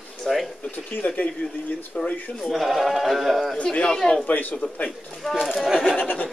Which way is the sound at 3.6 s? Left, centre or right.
Left.